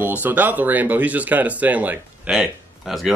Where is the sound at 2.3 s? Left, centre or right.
Centre.